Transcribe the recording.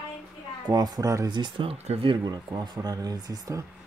Coafura rezistă, că virgulă, coafura rezistă.